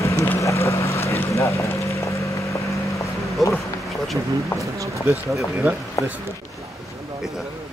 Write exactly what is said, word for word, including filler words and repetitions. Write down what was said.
Dobro, šta ćemo? Deset, deset.